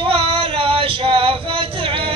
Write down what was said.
ولا شافت.